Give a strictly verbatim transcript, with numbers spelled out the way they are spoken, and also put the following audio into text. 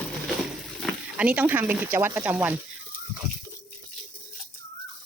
อันนี้ต้องทำเป็นกิจวัตรประจำวัน